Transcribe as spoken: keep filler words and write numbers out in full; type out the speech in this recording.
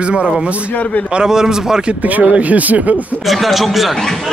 Bizim arabamız. Arabalarımızı park ettik, şöyle geçiyoruz. Müzikler çok güzel.